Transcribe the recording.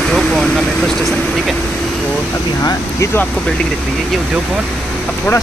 उद्योग भवन का मेट्रो स्टेशन, ठीक है। और अब यहाँ ये जो आपको बिल्डिंग दिख रही है ये उद्योग भवन, अब थोड़ा।